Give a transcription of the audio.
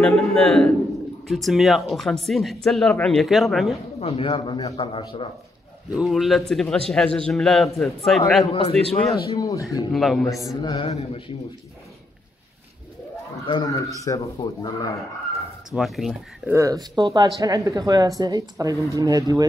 من 350 حتى ل 400، كاين 400؟ 400، 400 قل 10. ولا اللي بغى شي حاجة جملة تصايب معاه تنقص ليه شوية. ماشي مشكل. اللهم يسر. لا هاني ماشي مشكل. كانوا من الحساب خوتنا الله. تبارك الله. في ال total شحال عندك أخويا سعيد تقريبا بين هادي؟